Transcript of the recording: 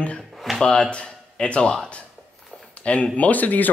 But it's a lot. And most of these